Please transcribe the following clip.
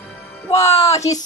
Wah, he's